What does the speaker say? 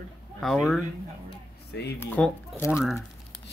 Howard. Savian. Corner.